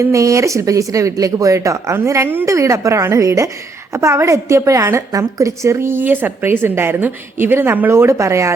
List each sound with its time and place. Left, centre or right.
0.0 s a woman's voice: right